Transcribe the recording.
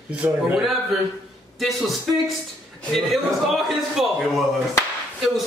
Or whatever. This was fixed, and it was all his fault. It was. It was.